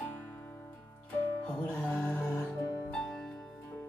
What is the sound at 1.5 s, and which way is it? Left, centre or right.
Music, left.